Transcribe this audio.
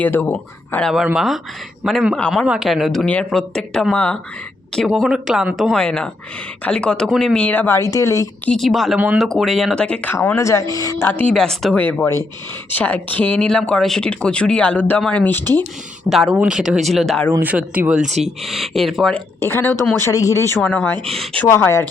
দেবো। আর আমার মা, মানে আমার মা কেন, দুনিয়ার প্রত্যেকটা মা কেউ কখনো ক্লান্ত হয় না। খালি কতক্ষণে মেয়েরা বাড়িতে এলেই কী কী ভালো মন্দ করে যেন তাকে খাওয়ানো যায় তাতেই ব্যস্ত হয়ে পড়ে। খেয়ে নিলাম কড়াইশুটির কচুরি, আলুর দম আর মিষ্টি। দারুণ খেতে হয়েছিল, দারুণ, সত্যি বলছি। এরপর এখানেও তো মশারি ঘিরেই শোয়ানো হয়, শোয়া হয় আর।